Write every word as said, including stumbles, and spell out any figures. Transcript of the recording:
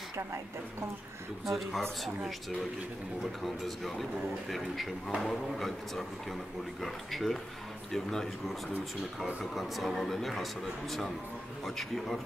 Այդ դեպքում Դուք ձեր հարցի մեջ ձևակերպումով եք հանդես գալի, որը որ տեղին չեմ համարում, Գագիկ Ծառուկյանը օլիգարխ չէ եւ նա իր գործունեությունը քաղաքական ծավալել է հասարակության աչքի առջև։